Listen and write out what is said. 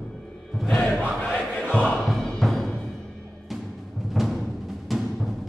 Me whakaeke noa!